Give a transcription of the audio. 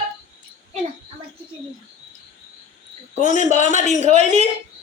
আমার কিছু দিলাম। কোনদিন বাবা মা ডিম খাওয়ায়নি?